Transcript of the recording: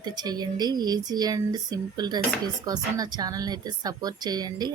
చేయండి. Easy and simple recipes కోసం నా ఛానల్ని అయితే సపోర్ట్ చేయండి.